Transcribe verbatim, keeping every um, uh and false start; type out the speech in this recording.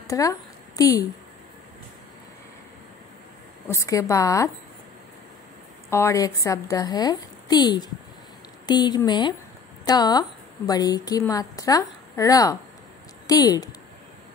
मात्रा ती। उसके बाद और एक शब्द है तीर। तीर में त बड़ी की मात्रा र, तीर।